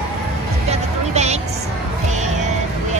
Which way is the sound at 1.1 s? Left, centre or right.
Right.